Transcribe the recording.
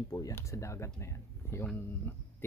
Po yan sa dagat na yan. Yung